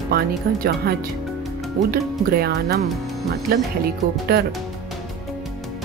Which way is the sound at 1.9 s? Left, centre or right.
Centre.